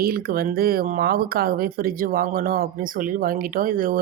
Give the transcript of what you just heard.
வெயிலுக்கு வந்து மாவுக்காகவே ஃப்ரிட்ஜு வாங்கணும் அப்படின்னு சொல்லி வாங்கிட்டோம். இது.